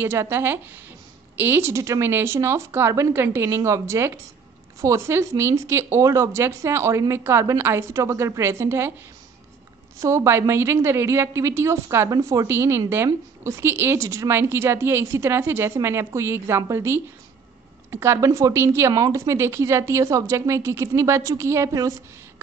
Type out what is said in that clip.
जाता है। Age determination of carbon containing objects, fossils means के ओल्ड ऑब्जेक्ट्स हैं और इनमें कार्बन आइसोटोप अगर प्रेजेंट है, so by measuring the radioactivity of carbon 14 in them उसकी एज डिटरमाइन की जाती है। इसी तरह से जैसे मैंने आपको ये एग्जांपल दी, कार्बन 14 की अमाउंट उसमें देखी जाती है उस ऑब्जेक्ट में कि कितनी बच चुकी है, फिर उस